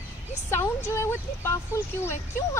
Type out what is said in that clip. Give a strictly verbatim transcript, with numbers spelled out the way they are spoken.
ये साउंड जो है वो इतनी पावरफुल क्यों है? क्यों?